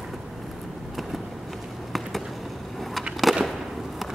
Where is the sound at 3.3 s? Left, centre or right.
Centre.